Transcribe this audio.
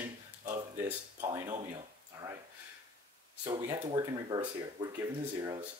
Of this polynomial, all right? So we have to work in reverse here. We're given the zeros.